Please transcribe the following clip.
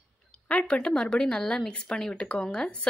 Add பண்ணிட்டு மறுபடியும் நல்லா மிக்ஸ் பண்ணி விட்டுக்கோங்க.